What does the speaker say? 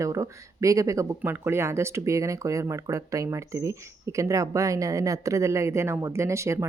ಅವರು ಬೇಗ ಬೇಗ ಬುಕ್ ಮಾಡ್ಕೊಳ್ಳಿ. ಆದಷ್ಟು ಬೇಗನೆ ಕೊರಿಯರ್ ಮಾಡ್ಕೊಡೋಕೆ ಟ್ರೈ ಮಾಡ್ತೀವಿ. ಏಕೆಂದರೆ ಹಬ್ಬ ಇನ್ನು ಹತ್ರದಲ್ಲೇ ಇದೆ. ನಾವು ಮೊದಲೇ ಶೇರ್.